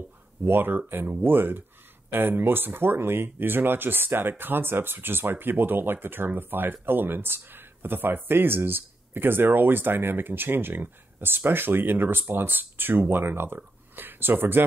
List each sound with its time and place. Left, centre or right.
0.4 s speech: right